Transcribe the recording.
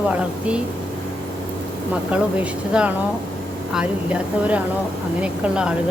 വളർത്തി മക്കളെ ഉപേക്ഷിച്ചതാണോ, ആരും ഇല്ലാത്തവരാണോ, അങ്ങനെയൊക്കെയുള്ള ആളുകൾ.